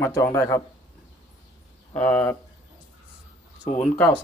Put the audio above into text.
มาจองได้ครับ 0 9